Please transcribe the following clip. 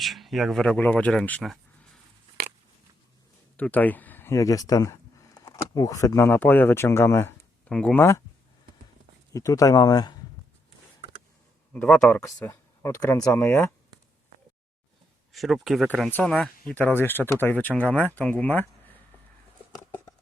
Jak wyregulować ręczny. Tutaj jak jest ten uchwyt na napoje, wyciągamy tą gumę i tutaj mamy dwa torksy. Odkręcamy je. Śrubki wykręcone i teraz jeszcze tutaj wyciągamy tą gumę.